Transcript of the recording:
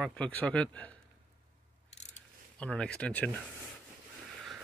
Spark plug socket on an extension.